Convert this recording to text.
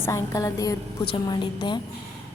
ಸಾಯಂಕಾಲ ದೇವ್ರ ಪೂಜೆ ಮಾಡಿದ್ದೆ.